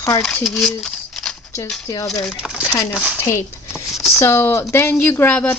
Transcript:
Hard to use just the other kind of tape. So then you grab a